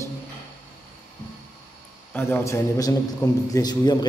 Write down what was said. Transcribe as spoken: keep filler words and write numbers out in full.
هذا عاوتاني باش أنا قلت لكم بدليه شوية.